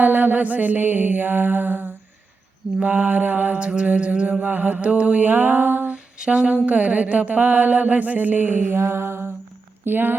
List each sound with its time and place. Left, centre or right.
0.0 s mantra: right
4.4 s mantra: right
5.9 s humming: centre
6.7 s mantra: right
8.7 s mantra: right
9.8 s mantra: right